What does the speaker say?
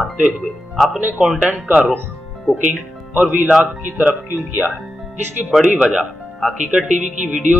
मानते हुए अपने कंटेंट का रुख कुकिंग और वीलॉग की तरफ क्यों किया है, जिसकी बड़ी वजह हकीकत टीवी की वीडियो।